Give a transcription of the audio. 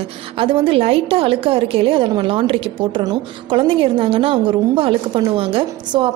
அது வந்து லைட்டாக அழுக்காக இருக்கையிலே அதை நம்ம லாண்ட்ரிக்கு போட்டுறணும். குழந்தைங்க இருந்தாங்கன்னா அவங்க ரொம்ப அழுக்கு பண்ணுவாங்க. ஸோ.